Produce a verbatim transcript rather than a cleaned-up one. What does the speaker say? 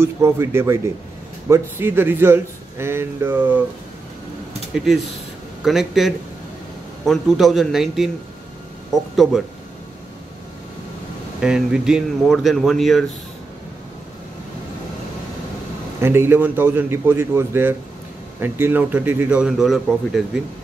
Profit day by day. But see the results, and uh, it is connected on two thousand nineteen October, and within more than one years, and eleven thousand deposit was there, and till now thirty-three thousand dollar profit has been.